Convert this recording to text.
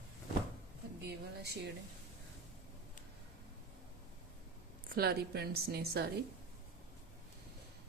اگے والا شیڈ ہے۔ فلاری پرنٹس نیں سارے۔